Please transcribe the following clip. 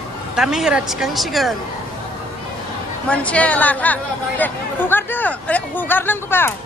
दा मेहेरा थिखांसिगोन मोनसे लाखा। दे हगारदो, हगारनांगौबा।